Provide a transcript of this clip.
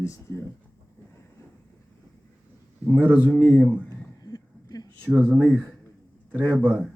Ми розуміємо, що за них треба.